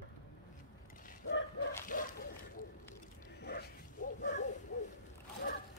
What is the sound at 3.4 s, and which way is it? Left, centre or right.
Zipper, left.